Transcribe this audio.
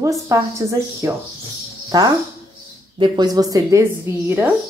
Duas partes aqui, ó, tá? Depois você desvira.